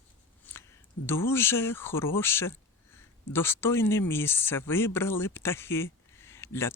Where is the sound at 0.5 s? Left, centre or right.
Centre.